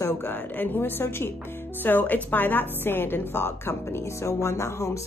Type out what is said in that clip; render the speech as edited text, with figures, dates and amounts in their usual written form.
So good, and he was so cheap. So it's by that Sand and Fog company. So one that Home